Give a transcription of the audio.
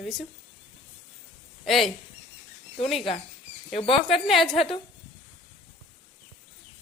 વિશુ, એ તું નહીં કા એવું બહ કર ને આજ હતું.